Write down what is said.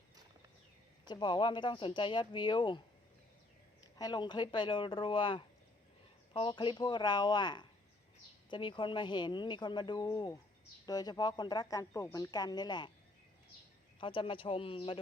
จะบอกว่าไม่ต้องสนใจยอดวิว ให้ลงคลิปไปรัวๆ เพราะว่าคลิปพวกเราอ่ะ จะมีคนมาเห็น มีคนมาดู โดยเฉพาะคนรักการปลูกเหมือนกันนี่แหละ เขาจะมาชมมาดู